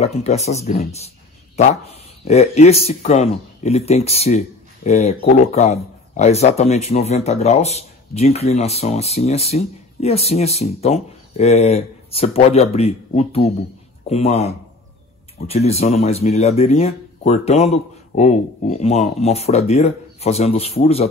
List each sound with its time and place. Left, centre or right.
0.0 s speech: centre
2.2 s speech: centre